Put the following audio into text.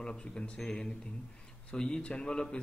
Envelopes, you can say anything. So each envelope is